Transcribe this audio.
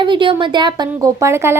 व्हिडिओमध्ये आपण गोपाळकाला.